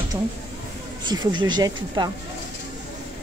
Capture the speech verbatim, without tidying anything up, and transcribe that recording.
Attends, s'il faut que je le jette ou pas.